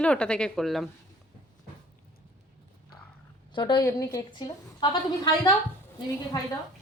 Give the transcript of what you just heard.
ওটা থেকে করলাম। ছোট এমনি কেক ছিল। পাপা তুমি খাই দাও, মিমিকে খাই দাও।